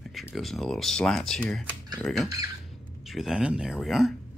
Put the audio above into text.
Make sure it goes in the little slats here. There we go. Screw that in. There we are.